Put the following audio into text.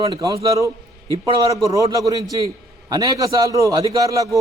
Councillor ఇప్పటి వరకు రోడ్ల గురించి అనేక సార్లు అధికారులకు.